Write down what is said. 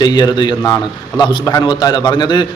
ചെയ്യരുത് എന്നാണ് അള്ളാഹു സുബ്ഹാനഹു വതആല പറഞ്ഞത്.